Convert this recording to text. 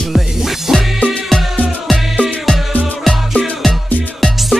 We will rock you.